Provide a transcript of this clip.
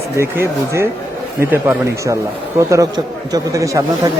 দেখে বুঝে নিতে পারবেন ইনশাআল্লাহ। প্রতারক চক্র থেকে সাবধান থাকবেন।